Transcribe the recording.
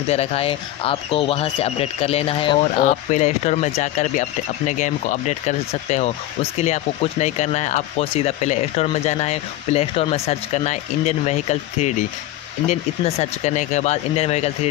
दे रखा है, आपको वहां से अपडेट कर लेना है। और आप प्ले स्टोर में जाकर भी अपने गेम को अपडेट कर सकते हो। उसके लिए आपको कुछ नहीं करना है, आपको सीधा प्ले स्टोर में जाना है, प्ले स्टोर में सर्च करना है Indian vehicle 3D। Indian इतना सर्च करने के बाद इंडियन व्हीकल 3D।